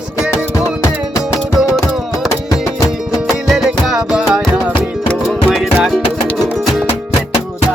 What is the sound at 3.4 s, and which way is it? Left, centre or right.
Music, centre.